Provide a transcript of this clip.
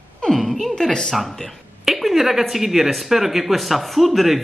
Interessante. E quindi ragazzi, che dire, spero che questa food review